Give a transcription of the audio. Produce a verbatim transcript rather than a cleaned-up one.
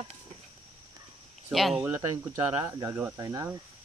Yan. So, wala tayong kutsara. Gagawa tayo ng